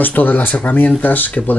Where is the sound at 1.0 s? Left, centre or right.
Left.